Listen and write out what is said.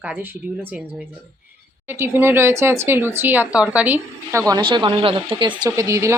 কাজের শিডিউলও চেঞ্জ হয়ে যাবে। টিফিনে রয়েছে আজকে লুচি আর তরকারি। এটা গণেশ বাজার থেকে এসছে, ওকে দিয়ে দিলাম।